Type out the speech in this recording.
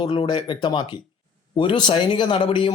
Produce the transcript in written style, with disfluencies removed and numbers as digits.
വ്യക്തമാക്കി. ഒരു സൈനിക നടപടിയും.